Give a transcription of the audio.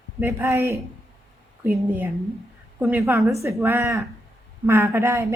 ได้ไพ่ ควีนเหรียญคุณมีความรู้สึกว่า มาก็ได้ไม่